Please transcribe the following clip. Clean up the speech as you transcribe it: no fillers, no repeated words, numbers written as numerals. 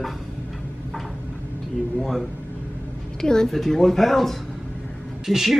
51. You doing? 51 pounds. She's huge.